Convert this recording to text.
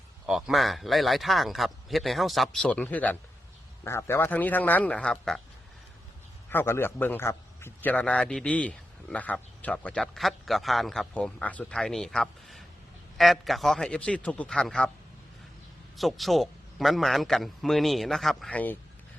ออกมาหลายๆทางครับเฮ็ดให้เฮาสับสนคือกัน นะครับ แต่ว่าทั้งนี้ทั้งนั้นนะครับก็ เฮาก็เลือกเบิ่งครับ พิจารณาดีๆนะครับ ชอบก็จัดคัดก็ผ่านครับผมอ่ะสุดท้ายนี้ครับ แอดก็ขอให้ FC ทุกๆท่านครับ สุกโชคมันหมานๆกันมือนี้นะครับ ให้